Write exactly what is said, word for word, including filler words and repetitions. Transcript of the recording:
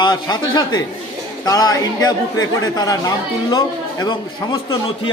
আর সাথে সাথে তারা ইন্ডিয়া বুক রেকর্ডে তারা নাম তুলল এবং সমস্ত নথি।